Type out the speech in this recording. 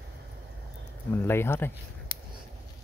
Mình lấy hết đi.